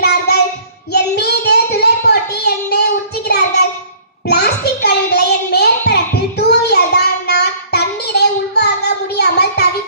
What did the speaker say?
என் மீது துளை போட்டு என்னை உறிஞ்சுகிறார்கள். பிளாஸ்டிக் கழிவுகளை என் மேற்பரப்பில் தூவியதால் நான் தண்ணீரை உள்வாங்க முடியாமல்.